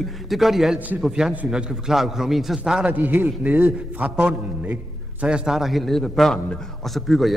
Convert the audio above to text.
Det gør de altid på fjernsyn, når de skal forklare økonomien. Så starter de helt nede fra bunden, ikke? Så jeg starter helt nede ved børnene, og så bygger jeg.